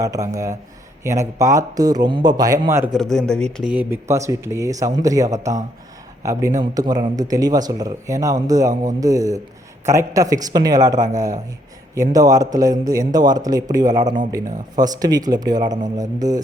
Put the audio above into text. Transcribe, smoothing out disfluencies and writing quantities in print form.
விளாட்றாங்க. எனக்கு பார்த்து ரொம்ப பயமாக இருக்கிறது இந்த வீட்லேயே, பிக் பாஸ் வீட்லேயே சௌந்தர்யாவை தான் அப்படின்னு முத்துக்குமரன் வந்து தெளிவாக சொல்கிறார். ஏன்னா வந்து அவங்க வந்து கரெக்டாக ஃபிக்ஸ் பண்ணி விளாட்றாங்க. எந்த வாரத்தில் இருந்து எந்த வாரத்தில் எப்படி விளாடணும் அப்படின்னு, ஃபஸ்ட்டு வீக்கில் எப்படி விளாடணும்லேருந்து.